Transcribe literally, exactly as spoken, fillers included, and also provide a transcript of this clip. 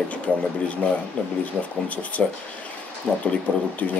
Jak říkám, nebyli jsme, nebyli jsme v koncovce natolik produktivní.